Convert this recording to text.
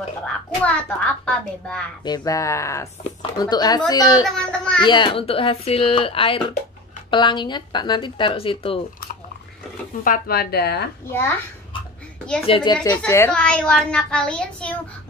Botol aqua atau apa, bebas. Bebas. Untuk hasil botol, teman-teman. Ya, untuk hasil air pelanginya tak nanti taruh situ. 4 wadah. Ya. Ya, sebenarnya sesuai warna kalian sih.